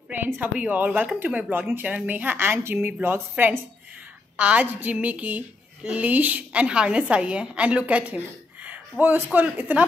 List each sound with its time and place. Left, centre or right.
0.1 s a woman's voice: right
4.4 s a woman's voice: right